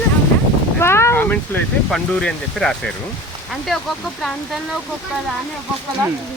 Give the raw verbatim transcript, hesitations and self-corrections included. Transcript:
Comments లో అయితే పండూరి అని చెప్పి రాశారు. అంటే ఒక్కొక్క ప్రాంతంలో ఒక్కొక్క దాన్ని ఒక్కొక్కలా.